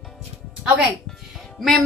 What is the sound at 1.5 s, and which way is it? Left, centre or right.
Music, centre.